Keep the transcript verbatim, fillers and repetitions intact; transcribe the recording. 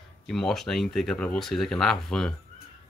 E mostro na íntegra pra vocês aqui na van.